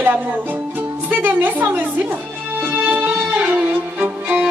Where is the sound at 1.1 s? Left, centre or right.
Right.